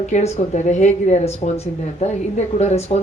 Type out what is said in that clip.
ಕೇಳಿಸ್ಕೊಂತ ಇದ್ದೆ, ಹೇಗಿದೆ ರೆಸ್ಪಾನ್ಸ್ ಹಿಂದೆ ಅಂತ. ಹಿಂದೆ ಕೂಡ ರೆಸ್ಪಾನ್ಸ್.